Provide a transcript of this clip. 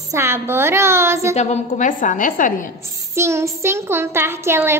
Saborosa. Então vamos começar, né, Sarinha? Sim, sem contar que ela é